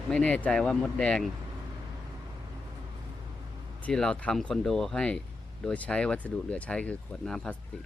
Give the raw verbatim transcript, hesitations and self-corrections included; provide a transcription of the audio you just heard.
ไม่แน่ใจว่ามดแดง ที่เราทำคอนโดให้โดยใช้วัสดุเหลือใช้คือขวดน้ำพลาสติก